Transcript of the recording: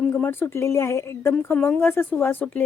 घमघमाट सुटलेली आहे, एकदम खमंग असा सुवास सुटलेला.